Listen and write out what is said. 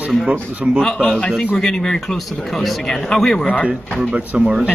Some boat I think we're getting very close to the coast again. Oh, here we are. Okay, we're back somewhere.